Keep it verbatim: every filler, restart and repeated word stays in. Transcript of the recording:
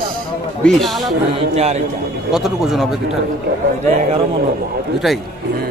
বিশ। কতটুকু ওজন হবে দুটা? এটা এগারো মন হবে। দুটাই?